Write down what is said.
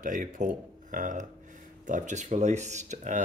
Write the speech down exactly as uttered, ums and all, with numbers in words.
Data port uh, that I've just released. Uh,